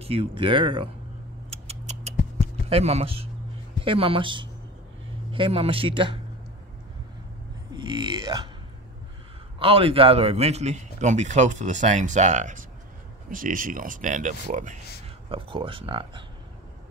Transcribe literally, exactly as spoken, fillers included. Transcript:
Cute girl. Hey, mamas. Hey, mamas. Hey, mamacita. Yeah. All these guys are eventually gonna be close to the same size. Let me see if she's gonna stand up for me. Of course not.